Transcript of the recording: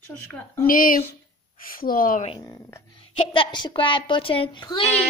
Subscribe. New flooring. Hit that subscribe button, please.